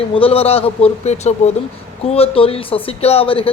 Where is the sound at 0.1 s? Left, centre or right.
Left.